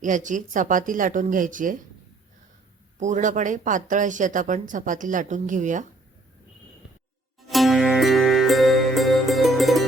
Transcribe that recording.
याची चपाती लाटून घ्यायची आहे. पूर्णपणे पातळ अशी आता आपण चपाती लाटून घेऊया.